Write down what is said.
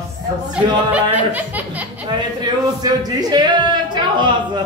Nossa senhora, entre o seu DJ e a tia Rosa.